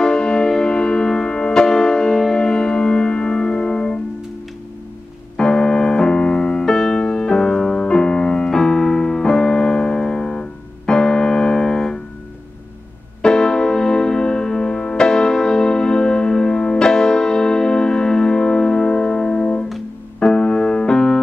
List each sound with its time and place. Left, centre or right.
0.0 s music: centre
5.4 s keyboard: centre
13.2 s music: centre